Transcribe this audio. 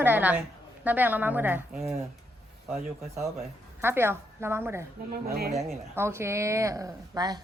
อใดล่ะน้าแบงเรามาเมื่อใด เออพออยู่ค่อยเช้าไป ฮะเปียวเรามาเมื่อใด มาแรงนี่แหละ โอเค เออไป